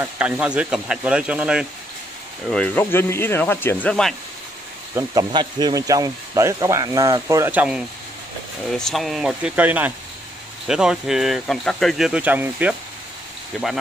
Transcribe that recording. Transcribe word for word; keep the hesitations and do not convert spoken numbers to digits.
Cành hoa dới cẩm thạch vào đây cho nó lên. Rồi gốc dới Mỹ thì nó phát triển rất mạnh. Còn cẩm thạch thì mình trồng. Đấy các bạn, tôi đã trồng xong một cái cây này. Thế thôi, thì còn các cây kia tôi trồng tiếp. Thì bạn